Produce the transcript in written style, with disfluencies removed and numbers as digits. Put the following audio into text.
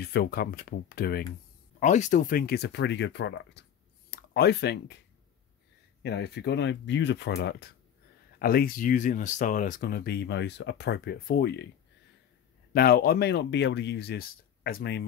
Feel comfortable doing. I still think it's a pretty good product. I think, you know, if you're going to use a product, at least use it in a style that's going to be most appropriate for you. Now, I may not be able to use this as many.